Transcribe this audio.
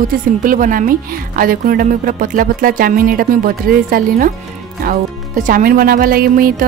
ବହୁତ ହି ସିମ୍ପଲ୍ ବନାମି। ଆଉ ଦେଖୁନ୍, ଏଇଟା ମୁଇଁ ପୁରା ପତଲା ପତଲା ଚାଉମିନ ଏଇଟା ମୁଇଁ ବତୁରେଇ ଦେଇ ସାରିଲିନ। ଆଉ ତ ଚାଉମିନ ବନାବା ଲାଗି ମୁଇଁ ତ।